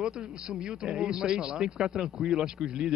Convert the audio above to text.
Outro sumiu, todo mundo mais falar. Isso aí a gente tem que ficar tranquilo, acho que os líderes.